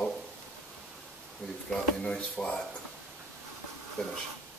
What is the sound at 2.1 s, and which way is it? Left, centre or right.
Speech, centre.